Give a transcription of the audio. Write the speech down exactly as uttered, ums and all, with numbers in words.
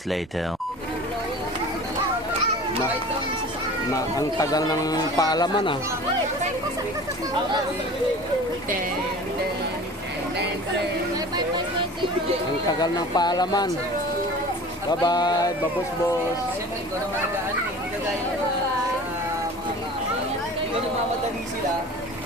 Later. Ma, ma, ang tagal ng paalaman ah. Ang tagal ng paalaman. Bye-bye, babos-bos. Siyempre, ikaw naman nag-ano eh, hindi kagaya ng mga sa mga bata. Di ba nagmamadali sila?